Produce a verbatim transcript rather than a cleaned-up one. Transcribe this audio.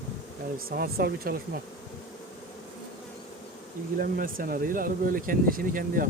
Yani sanatsal bir çalışma. İlgilenmezsen arıyla arı böyle kendi işini kendi yapar.